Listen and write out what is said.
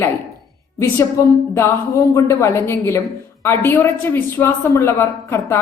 വിശപ്പും ദാഹവും കൊണ്ട് വലഞ്ഞെങ്കിലും അടിയുറച്ച വിശ്വാസമുള്ളവർ.